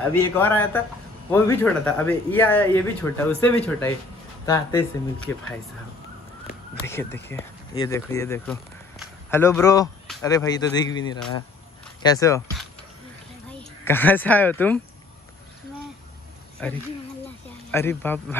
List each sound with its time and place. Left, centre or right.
0.1 s speech: centre
6.9 s speech: centre
16.6 s speech: centre